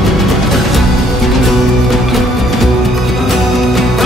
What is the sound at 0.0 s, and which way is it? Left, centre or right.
Music, centre.